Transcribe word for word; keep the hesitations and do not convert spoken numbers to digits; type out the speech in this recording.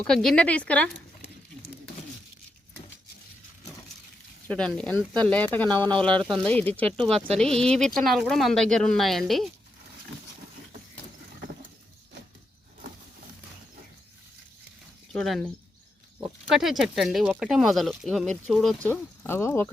ఒక గిన్నె తీసుకురా. చూడండి ఎంత లేతగా నవనవలాడుతుందో. ఇది చెట్టు బచ్చలి. ఈ విత్తనాలు కూడా మన దగ్గర ఉన్నాయండి. చూడండి, ఒక్కటే చెట్టు అండి, ఒక్కటే మొదలు. ఇగో మీరు చూడొచ్చు, అగో ఒక.